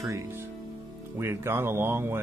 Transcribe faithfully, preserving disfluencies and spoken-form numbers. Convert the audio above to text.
Trees. We had gone a long way.